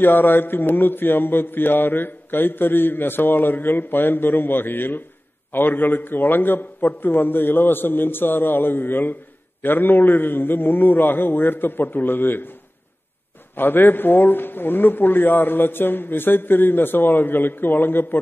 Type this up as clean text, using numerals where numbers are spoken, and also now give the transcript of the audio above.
66,356 கைத்தறி நெசவாளர்கள் பயன்பெறும் வகையில் அவர்களுக்கு வழங்கப்பட்டு வந்த இலவச மின்சார அலகுகள் 200இலிருந்து 300ஆக உயர்த்தப்பட்டுள்ளது. அதேபோல் 1.6 லட்சம் விசைத்தறி நெசவாளர்களுக்கு வழங்கப்பட்டு.